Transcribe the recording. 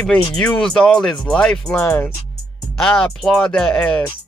Even used all his lifelines. I applaud that ass.